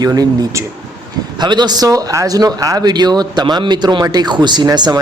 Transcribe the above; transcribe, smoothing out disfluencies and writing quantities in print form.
વિડીયોની નીચે. હવે દોસ્તો, આજનો આ વિડીયો તમામ મિત્રો માટે ખુશીના સમાચાર.